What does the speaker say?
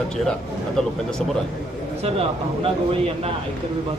चेहरा आता लोकांच्या समोर आला. सर, भावना गवळी यांना आयकर विभाग.